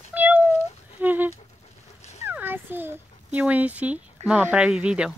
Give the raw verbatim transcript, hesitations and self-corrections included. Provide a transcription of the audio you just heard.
Мяу! You wanna see? Мама прави видео.